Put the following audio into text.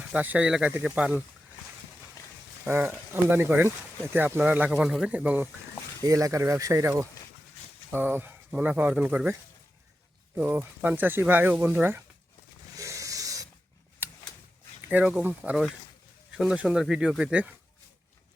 রাজশাহী এলাকা থেকে পান আমদানি করেন, এতে আপনারা লাভবান হবেন এবং এই এলাকার ব্যবসায়ীরাও মুনাফা অর্জন করবে। তো পান চাষি ভাই ও বন্ধুরা, এরকম আরও সুন্দর সুন্দর ভিডিও পেতে।